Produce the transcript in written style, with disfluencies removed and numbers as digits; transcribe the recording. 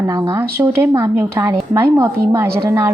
နောင်ကရှိုတဲမှာမြုပ်ထားတဲ့မိုင်းမော်ပြည်မရတနာ။